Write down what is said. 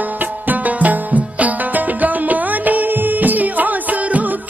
गमानी।